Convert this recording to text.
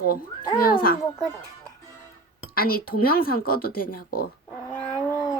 동영상. 아니, 동영상 꺼도 되냐고. 아니요.